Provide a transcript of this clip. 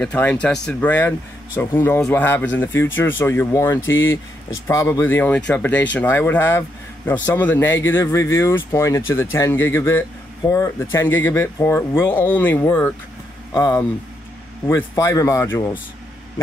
A time-tested brand, so who knows what happens in the future. So your warranty is probably the only trepidation I would have. Now, some of the negative reviews pointed to the 10 gigabit port. The 10 gigabit port will only work with fiber modules.